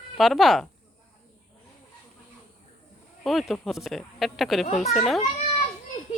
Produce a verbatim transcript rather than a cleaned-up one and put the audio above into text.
পারবা? ওই তো ফলছে, একটা করে ফলছে না?